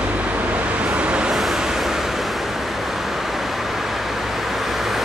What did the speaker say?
(no speech)